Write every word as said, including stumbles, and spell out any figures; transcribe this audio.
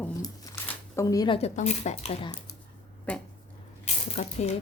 ตรงนี้เราจะต้องแปะกระดาษ แปะสกอตเทป